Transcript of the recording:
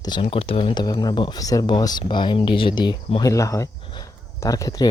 চান করতে পারবেন। তবে আপনার অফিসের বস বা এমডি যদি মহিলা হয়, তার ক্ষেত্রে।